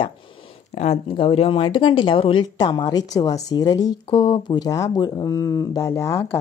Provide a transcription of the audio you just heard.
ഗൗരവമായിട്ട് കണ്ടില്ല. അവർ ഉൽട്ട മറിച്ച് വസീർ അലി കോ ബുരാ ബലാ.